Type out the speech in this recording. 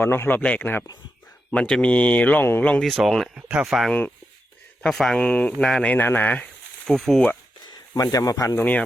เนาะรอบแรกนะครับ มันจะมีร่องที่สองเนี่ยถ้าฟางนาไหนหนาๆฟูๆอ่ะ มันจะมาพันตรงนี้ครับ